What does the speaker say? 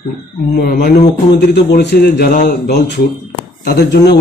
মাননীয় মুখ্যমন্ত্রী তো বলেছে যে যারা দল ছুট তাদের জন্য।